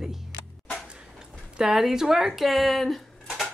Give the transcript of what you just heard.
Daddy's working.